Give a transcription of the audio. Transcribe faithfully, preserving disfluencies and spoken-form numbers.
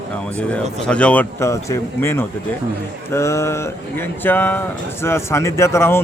म्हणजे सजावटचे मेन होते ते. तर यांच्या स- सानिध्यात राहून.